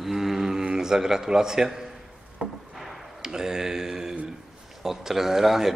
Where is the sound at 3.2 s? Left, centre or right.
Right.